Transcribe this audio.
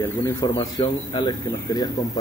¿Alguna información, Alex, que nos querías compartir?